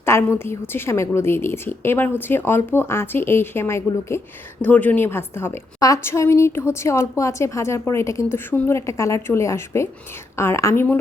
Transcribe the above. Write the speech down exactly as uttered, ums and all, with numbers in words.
তার মধ্যেই হচ্ছে সেমাইগুলো দিয়ে দিয়েছি। এবার হচ্ছে অল্প আঁচে এই সেমাইগুলোকে ধৈর্য নিয়ে ভাজতে হবে। পাঁচ ছয় মিনিট হচ্ছে অল্প আঁচে ভাজার পর এটা কিন্তু সুন্দর একটা কালার চলে আসবে। আর আমি মূলত